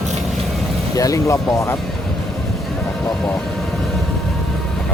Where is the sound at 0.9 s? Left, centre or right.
Left.